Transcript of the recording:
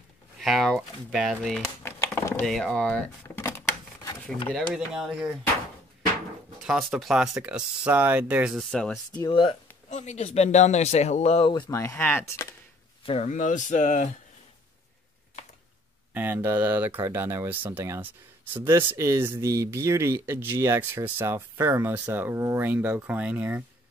How badly they are. If we can get everything out of here. Toss the plastic aside. There's the Celesteela. Let me just bend down there and say hello with my hat. Pheromosa. And the other card down there was something else. So this is the Beauty GX herself, Pheromosa Rainbow Coin here.